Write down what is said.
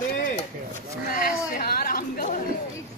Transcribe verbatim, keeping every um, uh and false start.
Smash यार, अंगावर.